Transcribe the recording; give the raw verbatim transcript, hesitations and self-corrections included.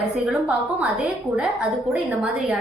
வரிசைகளும் பார்ப்போம். அதே கூட அது கூட இந்த மாதிரியான.